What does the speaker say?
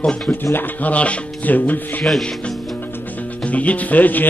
طبت العكراش زاو الفشاش يتفاجأ.